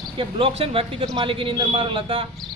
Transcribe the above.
કે બ્લોક છે ને વ્યક્તિગત માલિકીની અંદર મારેલ હતા.